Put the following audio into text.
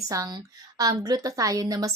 Isang glutathione na mas